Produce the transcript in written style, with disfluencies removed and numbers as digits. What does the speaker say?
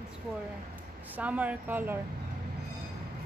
It's for summer color.